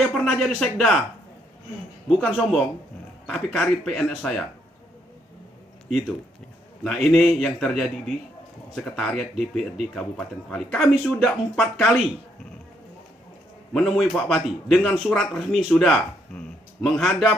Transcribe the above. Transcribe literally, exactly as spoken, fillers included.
Pernah jadi sekda, bukan sombong, tapi karir P N S saya. Itu. Nah, ini yang terjadi di Sekretariat D P R D Kabupaten Pali. Kami sudah empat kali menemui Pak Bupati dengan surat resmi sudah menghadap.